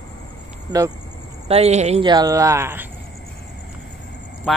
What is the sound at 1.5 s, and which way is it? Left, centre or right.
Speech, right.